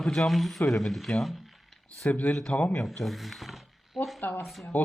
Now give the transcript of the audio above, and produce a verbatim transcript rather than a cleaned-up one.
Yapacağımızı söylemedik ya. Sebzeli tava mı yapacağız biz? Ot tavası yap.